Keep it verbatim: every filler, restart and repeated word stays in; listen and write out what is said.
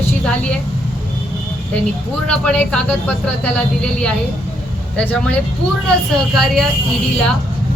झाली आहे. त्यांनी पूर्णपणे कागदपत्र त्याला दिलेली आहे. त्याच्यामुळे पूर्ण सहकार्य ईडीला.